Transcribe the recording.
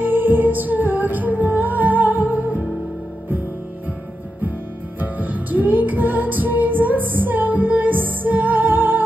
Rock and roll. Drink my dreams and sell my soul.